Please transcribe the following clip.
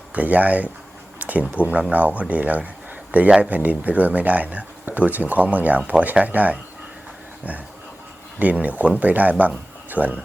จะย้าย ถิ่นภูมิลำเนาก็ดีแล้ว แต่ย้ายแผ่นดินไปด้วยไม่ได้นะตัวสิ่งของบางอย่างพอใช้ได้ ดินเนี่ยขนไปได้บ้างส่วน